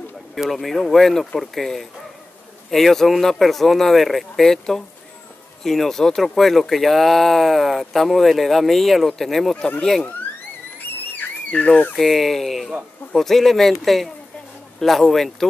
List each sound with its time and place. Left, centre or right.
0.4 s speech: centre
10.8 s a sound: left
11.9 s speech: centre